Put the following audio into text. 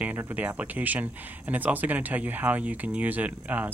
Standard with the application, and it's also going to tell you how you can use it.